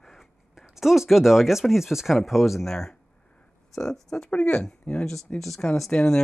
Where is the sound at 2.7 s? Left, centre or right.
Centre.